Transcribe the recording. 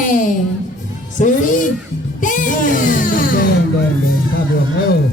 สี แดง แดง แดง แดง ภาพรวม